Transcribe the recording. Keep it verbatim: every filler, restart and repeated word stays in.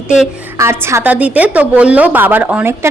আর ছাতা দিতে, তো বলল বাবার অনেকটা।